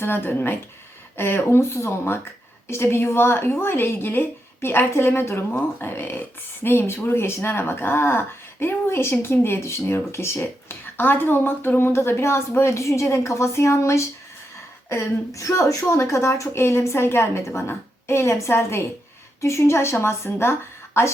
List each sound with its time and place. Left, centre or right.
0.0 s a woman's voice: left
9.6 s speech: left
15.3 s speech: left